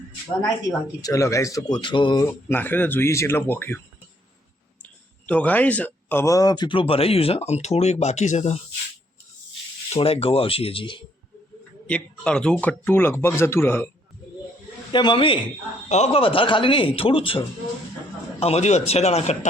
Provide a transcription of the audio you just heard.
બનાવી વાંકી. ચલો ગાઈસ, તો કોથળો નાખ્યો છે, જોઈએ છે એટલે પોક્યું. તો ગાઈસ, હવે પીપળું ભરાઈ ગયું છે, આમ થોડું એક બાકી છે, તો થોડા એક ઘઉં આવશે હજી, એક અડધું કટ્ટું લગભગ જતું રહે. એ મમ્મી, હવે કોઈ વધારે ખાલી નહીં, થોડું જ છે. આમાંથી વચ્ચે દાણા કટ્ટા.